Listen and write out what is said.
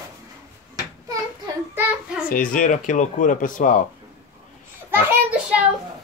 Vocês viram que loucura, pessoal? Varrendo o chão.